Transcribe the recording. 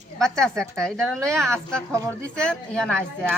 বাচ্চা আছে একটা, এটা লইয়া আজকে খবর দিছে, ইহান আইছে।